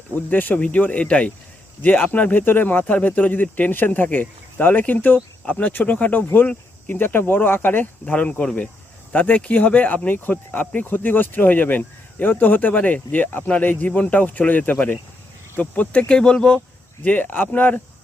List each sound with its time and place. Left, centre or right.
0.3 s speech: left; by 16.6 s centre
17.0 s speech: left